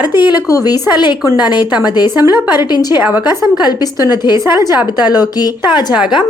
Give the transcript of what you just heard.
భారతీయులకు వీసా లేకుండానే తమ దేశంలో పర్యటించే అవకాశం కల్పిస్తున్న దేశాల జాబితాలోకి తాజాగా